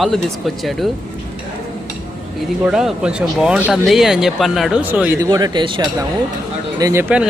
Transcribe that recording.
వాళ్ళు తీసుకొచ్చాడు. ఇది కూడా కొంచెం బాగుంటుంది అని చెప్పి అన్నాడు. సో ఇది కూడా టేస్ట్ చేద్దాము. నేను చెప్పాను.